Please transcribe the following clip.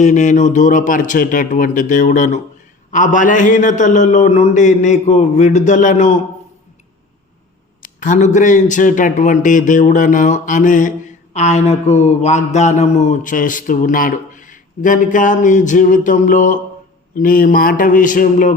నేను దూరపరిచేటటువంటి దేవుడను, ఆ బలహీనతలలో నుండి నీకు విడుదలను అనుగ్రహించేటటువంటి దేవుడను అని ఆయనకు వాగ్దానము చేస్తూ ఉన్నాడు. గనుక నీ జీవితంలో నీ మాట విషయంలో.